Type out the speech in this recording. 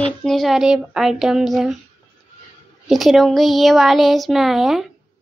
इतने सारे आइटम्स हैं, दिख रहे होंगे, ये वाले इसमें आए हैं।